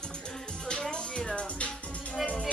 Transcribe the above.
소세지랑.